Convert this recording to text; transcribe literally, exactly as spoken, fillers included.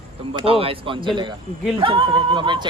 तुम बताओ गाइस कौन चलेगा? गिल चल सकेगा। कमेंट।